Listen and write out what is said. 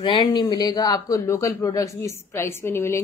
Brand नहीं मिलेगा आपको, लोकल प्रोडक्ट्स भी इस प्राइस में नहीं मिलेंगे।